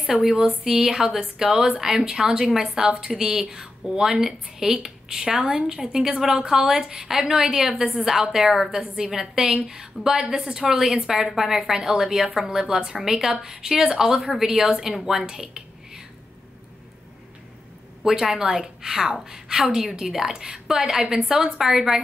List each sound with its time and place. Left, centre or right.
0.2 s a woman's voice: centre
7.7 s a woman's voice: right
8.0 s a woman's voice: centre
18.0 s a woman's voice: centre